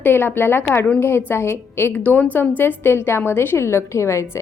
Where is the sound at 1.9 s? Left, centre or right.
Left.